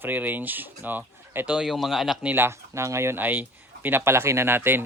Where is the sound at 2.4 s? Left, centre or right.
Right.